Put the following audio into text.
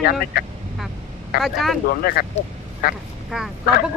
ยามในการ ค่ะ ครับ อาจารย์ ดวงนะครับครับ ค่ะ ขอบพระ